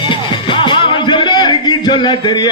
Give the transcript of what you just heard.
வா, வா, வந்து சொல்லு. சொல்ல தெரிய.